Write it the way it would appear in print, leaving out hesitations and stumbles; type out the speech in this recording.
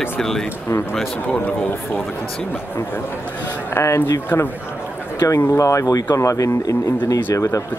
Particularly, the most important of all, for the consumer. Okay. And you've kind of going live, or you've gone live in Indonesia with a